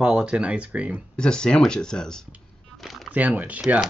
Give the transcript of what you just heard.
Neapolitan ice cream. It's a sandwich, it says. Sandwich, yeah.